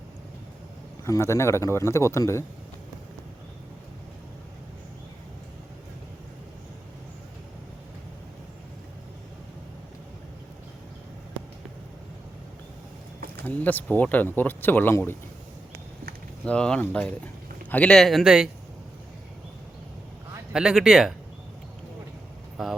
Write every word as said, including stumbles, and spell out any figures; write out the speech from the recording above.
അങ്ങനെ തന്നെ കിടക്കണ്ട. ഒരെണ്ണത്തിൽ കൊത്തുണ്ട്. നല്ല സ്പോട്ടായിരുന്നു, കുറച്ച് വെള്ളം കൂടി, അതാണ് ഉണ്ടായത്. അഖിലേ എന്തേ എല്ലാം കിട്ടിയാ?